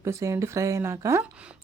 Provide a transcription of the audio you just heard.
కలిపేసేయండి fry అయినాక.